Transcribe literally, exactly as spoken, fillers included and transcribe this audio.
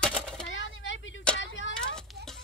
سیانی می بیلو چل بیارم.